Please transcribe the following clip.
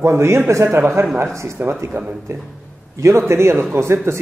Cuando yo empecé a trabajar Marx sistemáticamente, yo no tenía los conceptos.